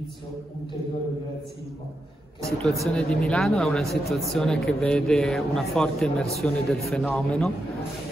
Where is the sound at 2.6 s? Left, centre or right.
Centre.